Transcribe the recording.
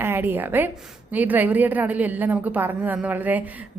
Add ചെയ്യാവേ. ഈ driver ചേട്ടനാണെങ്കിലും എല്ലാം നമുക്ക് പറഞ്ഞു തന്ന് വളരെ.